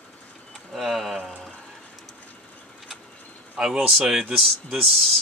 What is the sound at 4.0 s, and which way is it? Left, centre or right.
Speech, centre.